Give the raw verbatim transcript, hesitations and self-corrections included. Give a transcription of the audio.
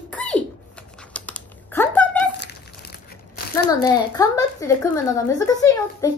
低い。簡単です。なので、缶バッジで組むのが難しいよって。